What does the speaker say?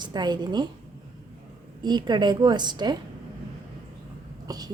ಹಚ್ತಾ ಇದ್ದೀನಿ. ಈ ಕಡೆಗೂ ಅಷ್ಟೇ.